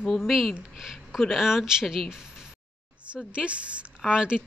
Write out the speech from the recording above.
Mumeen Quran Sharif. So these are the